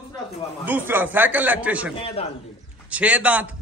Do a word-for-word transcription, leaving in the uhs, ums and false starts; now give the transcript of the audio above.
दूसरा, second lactation, छह दांत।